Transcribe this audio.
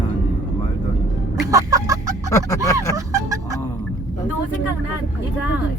아니야, 말도 안 돼. 아. 너 생각나? 얘가.